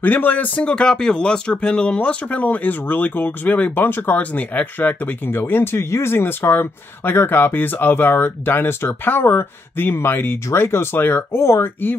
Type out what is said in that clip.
We then play a single copy of Luster Pendulum. Luster Pendulum is really cool because we have a bunch of cards in the extract that we can go into using this card, like our copies of our Dinosaur Power, the Mighty Dracoslayer, or even